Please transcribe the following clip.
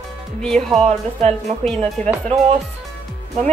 Vi har beställt maskiner till Västerås. Vad mer?